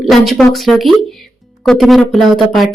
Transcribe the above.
Lunch బాక్స్లోకి కొత్తిమీర పులావ్తో పాటు.